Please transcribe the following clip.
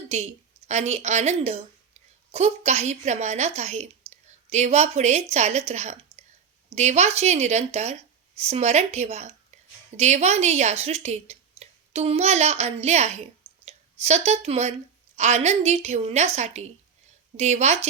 आणि आनंद खूप काही प्रमाणात आहे. देवापुढे चालत राहा. देवाचे निरंतर स्मरण ठेवा. देवाने या सृष्टीत तुम्हाला आणले आहे. सतत मन आनंदी ठेवण्यासाठी देवाचे.